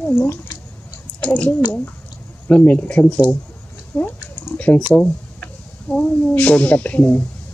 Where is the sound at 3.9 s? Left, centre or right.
Left.